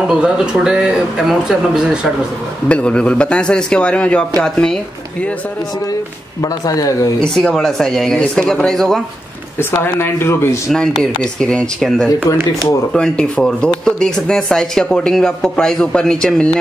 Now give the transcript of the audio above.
होता है तो छोटे अमाउंट से अपना बिजनेस स्टार्ट कर सकता है। बिल्कुल बिल्कुल। बताएं सर इसके बारे में जो आपके हाथ में ये। ये सर इसी का ये बड़ा साइज आएगा, ये इसी का बड़ा साइज आएगा। इसका क्या प्राइस होगा? इसका है 90 रुपीज़। 90 रुपीज़ की रेंज के अंदर। ये 24। 24। दोस्तों देख सकते हैं साइज के अकॉर्डिंग भी आपको प्राइस ऊपर नीचे मिलने।